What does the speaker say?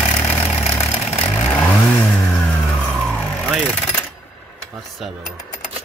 Hayır. Nasıl sebep?